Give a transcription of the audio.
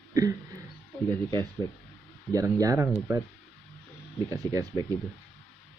Dikasih cashback. Jarang-jarang lu, Pet, dikasih cashback itu.